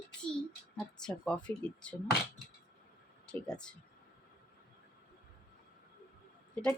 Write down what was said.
আচ্ছা, কফি দিচ্ছ না, ঠিক আছে। এটা।